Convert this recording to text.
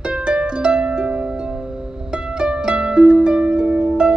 (no speech)